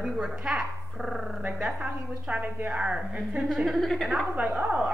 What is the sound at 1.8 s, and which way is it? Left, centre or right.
A woman's voice, right.